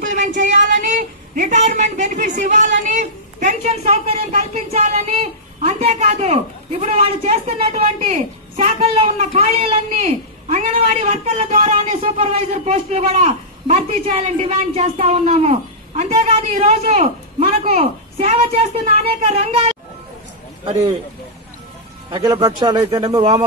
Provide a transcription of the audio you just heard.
Implement చేయాలని, retirement benefits ఇవ్వాలని, pension సౌకర్యం కల్పించాలని. అంతేకాదు ఇప్పుడు వాళ్ళు చేస్తున్నటువంటి శాఖల్లో ఉన్న ఖాళీలన్నీ అంగన్వాడీ వర్కర్ల ద్వారానే సూపర్వైజర్ పోస్టులు కూడా భర్తీ చేయాలని డిమాండ్ చేస్తా ఉన్నాము. అంతేకాదు ఈ రోజు మనకు సేవ చేస్తున్న అనేక రంగాలు మరి అఖిల పక్షాలు అయితేనేమి వామ.